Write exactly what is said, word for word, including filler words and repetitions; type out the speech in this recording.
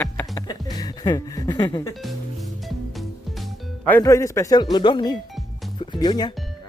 Ayo Ndro, ini spesial lu doang nih videonya.